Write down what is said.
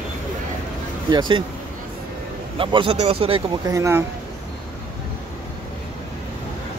Y así. Las bolsas de basura ahí como que sin nada.